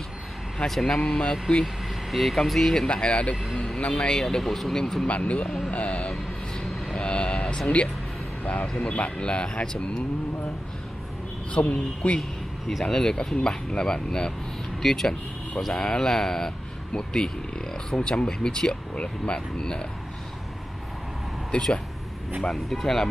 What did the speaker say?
2.5 Q. Thì Camry hiện tại là được năm nay là được bổ sung thêm một phiên bản nữa là xăng điện vào thêm một bản là 2.0 Q. Thì giá lần lượt các phiên bản là bản tiêu chuẩn có giá là 1 tỷ 070 triệu là phiên bản tiêu chuẩn. Bản tiếp theo là.